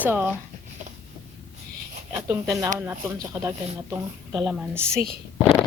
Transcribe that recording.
So, atong tanaw naton sa kadaghan natong kalamansi.